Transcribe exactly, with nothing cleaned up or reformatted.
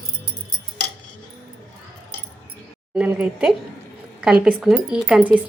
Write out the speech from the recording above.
ఫైనల్గా అయితే కలిపేసుకున్నాను. ఈ కన్సిస్టెన్సీ.